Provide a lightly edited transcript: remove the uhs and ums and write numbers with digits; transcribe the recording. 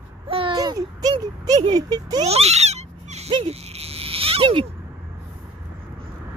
Dingy, dingy, dingy, dingy, dingy, dingy.